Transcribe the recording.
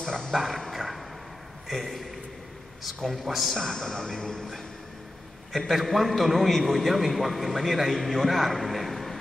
Barca è sconquassata dalle onde e per quanto noi vogliamo in qualche maniera ignorarne